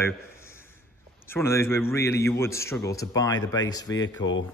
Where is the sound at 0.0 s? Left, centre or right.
Centre.